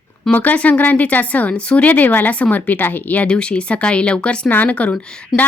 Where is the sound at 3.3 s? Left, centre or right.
Centre.